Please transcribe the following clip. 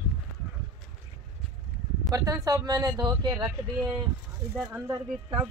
बर्तन सब मैंने धो के रख दिए हैं। इधर अंदर भी टब।